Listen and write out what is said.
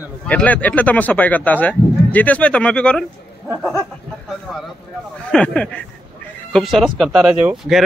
એટલે તમે સફાઈ કરતા હશે. જીતેશભાઈ, તમે બી કરો ને. ખૂબ સરસ કરતા રહેજો એવું ઘેરે.